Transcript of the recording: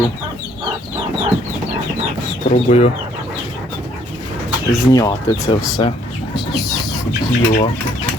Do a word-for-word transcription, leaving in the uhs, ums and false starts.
Спробую зняти це все діло.